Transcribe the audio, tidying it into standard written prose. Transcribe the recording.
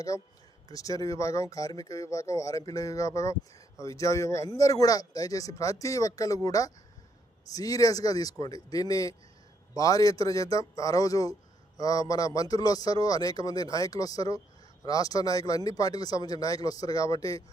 Christian విభాగం, కార్మిక విభాగం, ఆర్ఎంపీల విభాగం, విద్యా విభాగం అందరూ కూడా దయచేసి ప్రతి ఒక్కళ్ళు కూడా సీరియస్గా తీసుకోండి. దీన్ని భారీ ఎత్తున చేద్దాం. ఆ రోజు మన మంత్రులు వస్తారు, అనేక మంది నాయకులు వస్తారు, రాష్ట్ర నాయకులు, అన్ని పార్టీలకు సంబంధించిన నాయకులు వస్తారు. కాబట్టి.